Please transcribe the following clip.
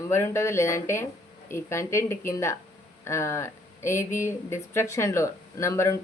Number ఉంటుంది, లేదంటే ఈ కంటెంట్ కింద ఏది డిస్క్రిప్షన్లో నంబర్.